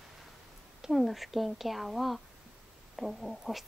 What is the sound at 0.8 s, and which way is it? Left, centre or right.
A woman's voice, centre.